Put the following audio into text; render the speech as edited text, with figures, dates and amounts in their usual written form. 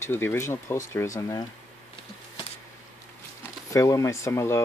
Too, the original poster is in there. Farewell My Summer Love.